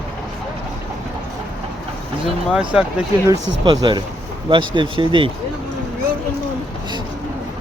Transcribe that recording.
Bizim Marsak'taki hırsız pazarı. Başka bir şey değil. Yorgunluğum.